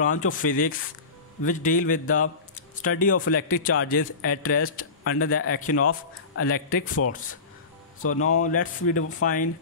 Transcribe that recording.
Branch of physics which deal with the study of electric charges at rest under the action of electric force. So now let's we define.